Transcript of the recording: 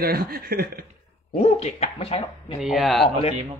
โอ้เกะกะไม่ใช้หรอกเนี่ย เนี่ย ออกมาเลย เกม